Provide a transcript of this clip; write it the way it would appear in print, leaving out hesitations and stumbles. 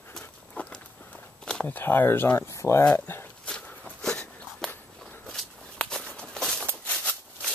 The tires aren't flat.